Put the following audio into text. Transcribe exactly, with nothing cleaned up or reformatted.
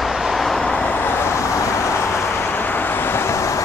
(no speech)